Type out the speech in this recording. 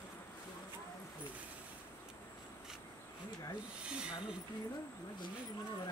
अनि गाडी खानु।